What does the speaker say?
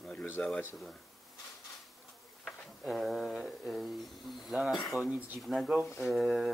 Реализовать это. Dla nas to nic dziwnego.